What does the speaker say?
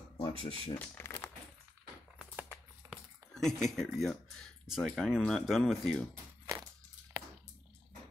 Watch this shit. Yep. It's like, I am not done with you.